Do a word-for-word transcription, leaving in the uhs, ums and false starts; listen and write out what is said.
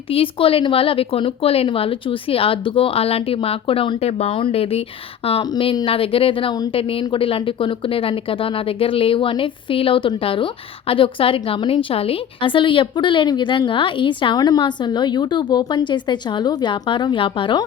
తీసుకోలేని వాళ్ళు, అవి కొనుక్కోలేని వాళ్ళు చూసి అద్దుగో అలాంటివి మాకు కూడా ఉంటే బాగుండేది, మేము నా దగ్గర ఏదైనా ఉంటే నేను కూడా ఇలాంటివి కొనుక్కునేదాన్ని కదా, నా దగ్గర లేవు అని ఫీల్ అవుతుంటారు. అది ఒకసారి గమనించాలి. అసలు ఎప్పుడు లేని విధంగా ఈ శ్రావణ మాసంలో యూట్యూబ్ ఓపెన్ చేస్తే చాలు వ్యాపారం వ్యాపారం.